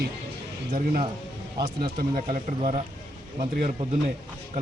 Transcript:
జరిగిన ఆస్తి నష్టం మీద కలెక్టర్ ద్వారా మంత్రి గారు పొద్దున్నే.